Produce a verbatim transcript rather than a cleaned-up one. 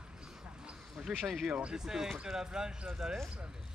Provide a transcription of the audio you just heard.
Moi, je vais changer alors, j'écoute le J'essaie avec la blanche d'Alès.